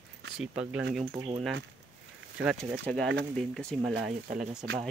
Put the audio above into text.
Sipag lang yung puhunan. Tsaka tsaga-tsaga lang din kasi malayo talaga sa bahay.